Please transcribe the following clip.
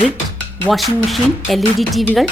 Fridge, washing machine, LED ടിവികൾ.